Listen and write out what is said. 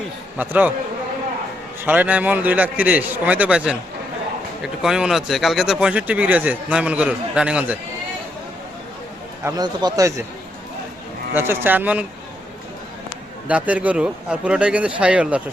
মাত্র 9.5 মণ 2,30,000। কমাইতে পাইছেন, একটু কমই মনে হচ্ছে। কালকে তো 65 বিক্রি হয়েছে 9 মণ গরুর রানীগঞ্জে। আপনাদের তো পত্তা হয়েছে। দর্শক, 4 মণ দাঁতের গরু আর পুরোটাই কিন্তু সাইওয়াল দর্শক।